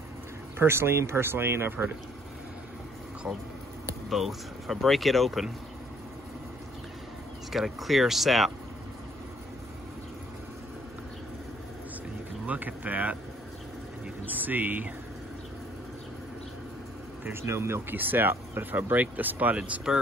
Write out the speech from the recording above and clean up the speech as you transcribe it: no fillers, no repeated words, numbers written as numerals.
Purslane, purslane, I've heard it called both. If I break it open, it's got a clear sap. So you can look at that and you can see there's no milky sap. But if I break the spotted spur